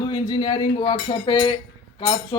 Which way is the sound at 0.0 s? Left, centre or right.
Centre.